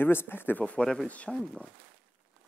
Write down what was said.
Irrespective of whatever it's shining on.